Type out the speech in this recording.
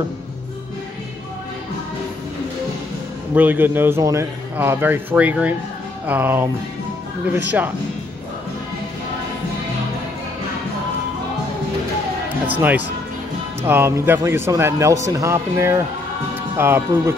Really good nose on it. Very fragrant. Give it a shot. That's nice. You definitely get some of that Nelson hop in there. Brewed with